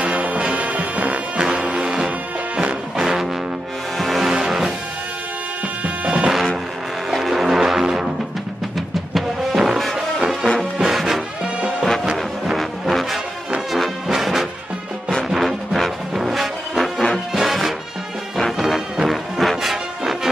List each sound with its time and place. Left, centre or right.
0.0 s music: right
3.0 s music: centre
4.0 s music: centre
4.3 s music: centre
6.0 s music: right
6.3 s music: centre
9.1 s music: centre